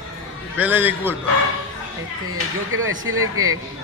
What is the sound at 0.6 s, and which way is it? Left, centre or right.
Speech, centre.